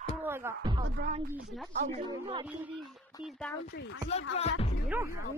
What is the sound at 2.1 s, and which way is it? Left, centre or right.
Speech, right.